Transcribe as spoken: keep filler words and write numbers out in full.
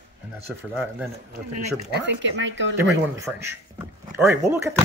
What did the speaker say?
And that's it for that. And then, I think, is there more? I think it might go to Then we go into the French. All right, we'll look at this.